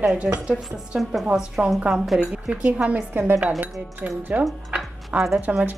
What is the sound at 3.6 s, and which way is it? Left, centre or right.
Speech, right.